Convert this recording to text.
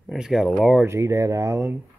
It's got a large eat-at island.